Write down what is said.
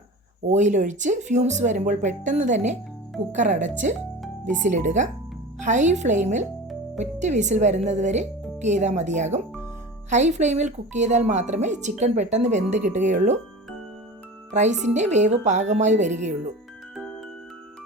ഓയിലൊഴിച്ച് fumes വരുമ്പോൾ പെട്ടെന്ന് തന്നെ കുക്കർ അടച്ച് വിസിലിടുക. ഹൈ ഫ്ലെയിമിൽ ഒറ്റ വിസിൽ വരുന്നത് വരെ കുക്ക് ചെയ്താൽ മതിയാകും. ഹൈ ഫ്ലെയിമിൽ കുക്ക് ചെയ്താൽ മാത്രമേ ചിക്കൻ പെട്ടെന്ന് വെന്ത് കിട്ടുകയുള്ളൂ, റൈസിന്റെ വേവ് പാകമായി വരികയുള്ളൂ.